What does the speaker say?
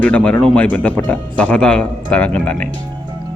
മരണവുമായി ബന്ധപ്പെട്ട സഹതാപ തരംഗം തന്നെ.